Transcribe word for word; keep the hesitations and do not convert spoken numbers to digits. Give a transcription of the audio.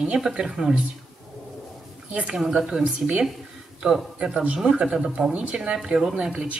Не поперхнулись. Если мы готовим себе, то этот жмых — это дополнительная природная клетчатка.